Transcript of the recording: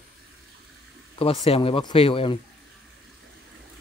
Các bác xem cái bác phê hộ em đi.